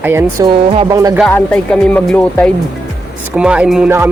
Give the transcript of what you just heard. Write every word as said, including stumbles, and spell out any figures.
Ayan, so habang nag-aantay kami mag low tide, kumain muna kami.